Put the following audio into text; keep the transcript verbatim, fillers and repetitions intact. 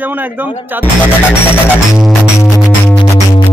যেমন একদম।